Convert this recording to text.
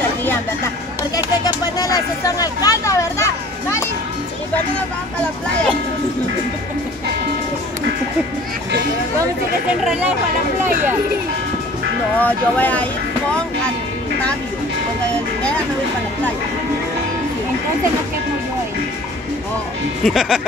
Rían, ¿verdad? Porque es que hay que ponerle sazón al caldo, ¿verdad? Mari, ¿y cuándo nos vamos para la playa? Vamos a ir en relajo a la playa. No, yo voy a ir con Octavio. Con el dinero me voy para la playa. Entonces no quepo yo ahí. Oh.